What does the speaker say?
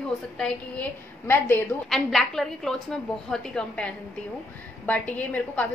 हो सकता है कि ये मैं दे दूँ। And black colour के क्लोथ्स मैं बहुत ही कम पहनती हूँ, बट ये मेरे को काफ़ी।